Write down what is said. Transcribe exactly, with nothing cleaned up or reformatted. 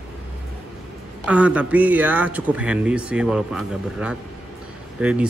Ah, tapi ya cukup handy sih walaupun agak berat. Dari.